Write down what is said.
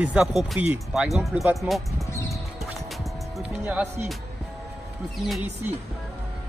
Les approprier. Par exemple, le battement, je peux finir assis, je peux finir ici.